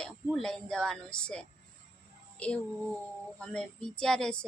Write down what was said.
હું લઈને જવાનું છે એવું અમે વિચારે છે.